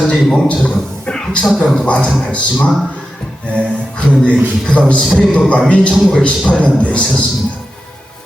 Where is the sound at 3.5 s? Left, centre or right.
Left.